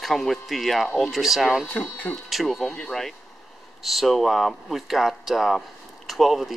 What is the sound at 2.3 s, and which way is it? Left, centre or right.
Speech, centre.